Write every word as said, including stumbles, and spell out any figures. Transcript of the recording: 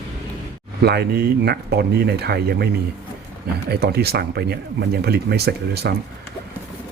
ลายนี้ณตอนนี้ในไทยยังไม่มี นะไอตอนที่สั่งไปเนี่ยมันยังผลิตไม่เสร็จเลยด้วยซ้ำ